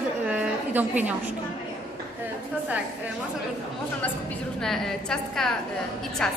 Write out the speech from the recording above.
Idą pieniążki? To tak, można u nas kupić różne ciastka i ciasta.